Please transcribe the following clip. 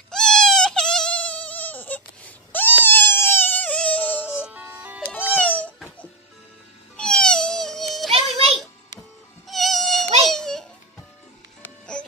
Bailey, wait! Wait!